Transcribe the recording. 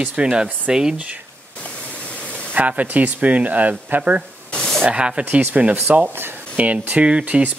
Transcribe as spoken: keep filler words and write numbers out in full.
Teaspoon of sage, half a teaspoon of pepper, a half a teaspoon of salt, and two teaspoons.